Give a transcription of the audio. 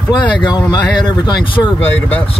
Flag on them. I had everything surveyed about